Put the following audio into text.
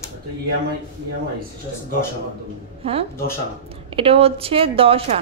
EMI 10 আনা। হ্যাঁ, 10 আনা। এটা হচ্ছে 10 আনা।